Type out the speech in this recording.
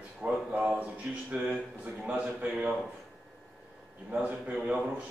За училище, за гимназия Пейо Явров. Гимназия Пейо Явров.